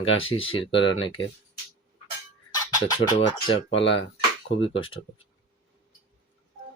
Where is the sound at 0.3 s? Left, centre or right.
Centre.